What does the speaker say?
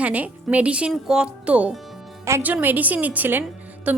এখানে মেডিসিন কত, একজন মেডিসিন নিচ্ছিলেন। তো।